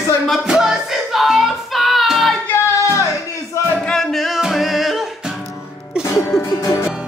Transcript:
He's like, my pussy's on fire! And he's like, I knew it.